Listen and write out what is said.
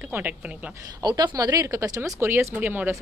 Contact பண்ணிக்கலாம். Out of Madurai இருக்க customers couriers மூலியமாக ஆர்டர்ஸ்.